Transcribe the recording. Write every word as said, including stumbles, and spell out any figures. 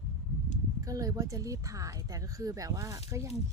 ก็เลยว่าจะรีบถ่ายแต่ก็คือแบบว่าก็ยัง